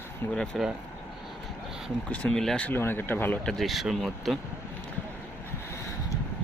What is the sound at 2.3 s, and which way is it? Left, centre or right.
Speech, centre.